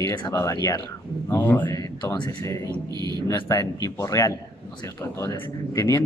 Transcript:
Va a variar, ¿no? Entonces, y no está en tiempo real, ¿no es cierto? Entonces, teniendo